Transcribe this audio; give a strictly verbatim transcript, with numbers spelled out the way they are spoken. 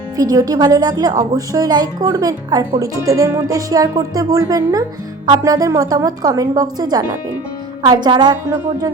ভিডিওটি ভালো লাগলে অবশ্যই লাইক করবেন আর পরিচিতদের মধ্যে শেয়ার করতে ভুলবেন না। আপনাদের মতামত কমেন্ট বক্সে জানাবেন। আর যারা এখনও পর্যন্ত